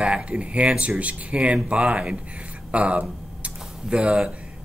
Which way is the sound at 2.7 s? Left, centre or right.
Right.